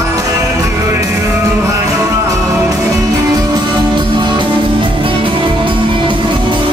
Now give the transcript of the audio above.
Do you hang around?